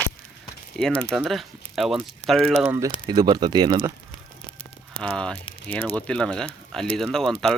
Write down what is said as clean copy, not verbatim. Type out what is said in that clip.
ಏನಂತಂದ್ರೆ ಒಂದು ತಳ್ಳದೊಂದು ಇದು ಬರ್ತೈತಿ, ಏನದು ಏನೋ ಗೊತ್ತಿಲ್ಲ ನನಗೆ. ಅಲ್ಲಿಂದ ಒಂದು.